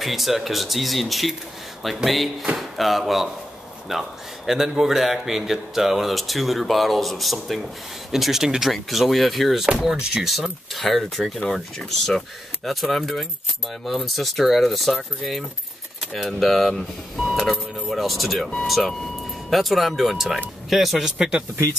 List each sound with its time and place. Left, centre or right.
0.0 s speech: centre
9.8 s speech: centre
21.2 s speech: centre